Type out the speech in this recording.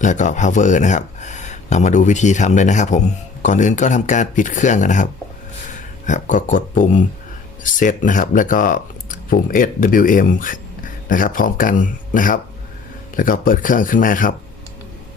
แล้วก็ power นะครับ เรามาดูวิธีทำเลยนะครับผม ก่อนอื่นก็ทำการปิดเครื่องกันนะครับ ครับ ก็กดปุ่ม set นะครับ แล้วก็ปุ่ม SWM นะครับ พร้อมกันนะครับ แล้วก็เปิดเครื่องขึ้นมาครับ